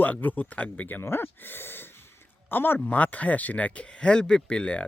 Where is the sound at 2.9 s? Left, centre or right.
Left.